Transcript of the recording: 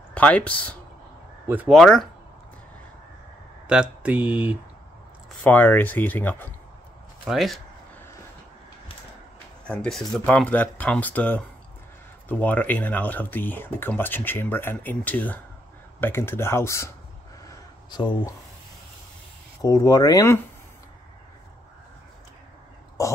pipes with water that the fire is heating up, right? And this is the pump that pumps the water in and out of the combustion chamber and back into the house. So cold water in,